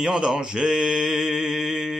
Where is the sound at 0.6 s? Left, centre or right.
Centre.